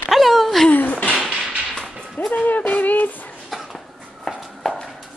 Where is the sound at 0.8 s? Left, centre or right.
Left.